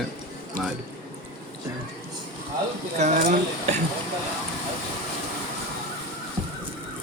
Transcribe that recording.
4. കാരണം.